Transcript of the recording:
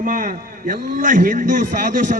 ನಮ್ಮ ಎಲ್ಲ ಹಿಂದೂ ಸಾಧು.